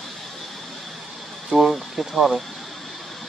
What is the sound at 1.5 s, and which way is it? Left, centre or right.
Speech, right.